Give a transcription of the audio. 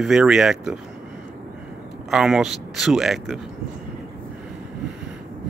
Very active. Almost too active.